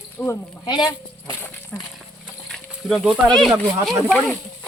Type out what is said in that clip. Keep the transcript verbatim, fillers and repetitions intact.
ઓવે મામા. હેડે. તું જોતા રહેજો ને, આપણું હાથ હાથ પડી.